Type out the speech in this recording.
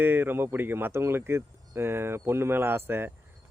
ரொம்ப பிடிக்கும். மற்றவங்களுக்கு பொண்ணு மேலே ஆசை.